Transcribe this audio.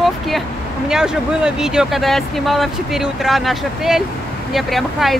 У меня уже было видео, когда я снимала в 4 утра наш отель. Мне прям хай.